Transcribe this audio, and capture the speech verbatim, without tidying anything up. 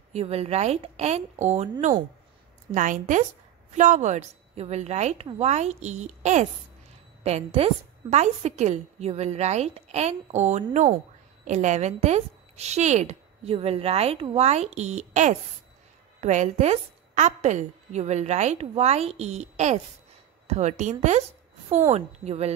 You will write N O, no. Ninth is flowers. You will write Y E S. Tenth is bicycle. You will write N O, no. Eleventh is shade. You will write Y E S. Twelfth is apple. You will write Y E S. Thirteenth is phone. You will